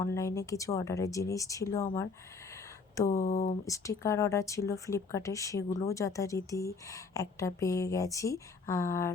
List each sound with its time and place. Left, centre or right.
0.0 s speech: centre
3.1 s speech: left
3.7 s speech: centre